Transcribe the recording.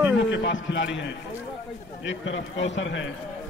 टीमों के पास खिलाड़ी हैं, एक तरफ कौसर है।